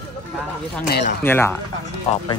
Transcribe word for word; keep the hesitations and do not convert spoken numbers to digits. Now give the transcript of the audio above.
อยู่ทางไหนล่ะ เนี่ยล่ะ ออกไป